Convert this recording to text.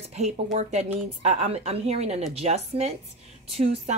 Paperwork that needs, I'm hearing an adjustment to